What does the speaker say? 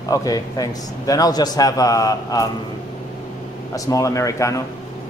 Okay, thanks. Then I'll just have a small Americano.